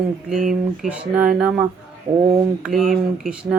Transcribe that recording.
ক্লীম কৃষ্ণায় নমঃ। ওম ক্লীম কৃষ্ণায়।